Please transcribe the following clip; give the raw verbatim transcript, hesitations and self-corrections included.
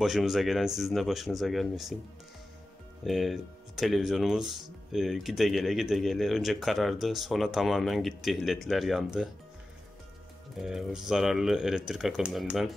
Başımıza gelen sizin de başınıza gelmesin. E, televizyonumuz e, gide gele gide gele önce karardı, sonra tamamen gitti. Ledler yandı. E, zararlı elektrik akımlarından.